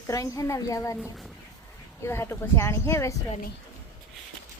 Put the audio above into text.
ત્રણ હે ને વ્યાવાની, એવા હાટું પછી આણી હે વેસવાની.